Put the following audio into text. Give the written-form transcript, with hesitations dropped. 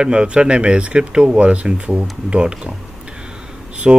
My website name is cryptovirusinfo.com. So